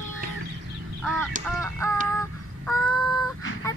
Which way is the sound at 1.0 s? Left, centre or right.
Centre.